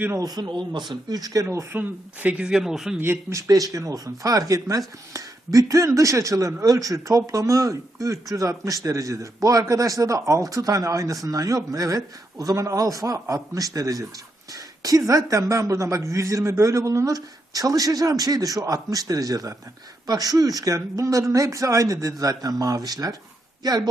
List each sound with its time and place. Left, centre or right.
0.2 s speech: right
0.7 s speech: right
1.5 s speech: right
2.5 s speech: centre
3.0 s speech: right
3.3 s speech: right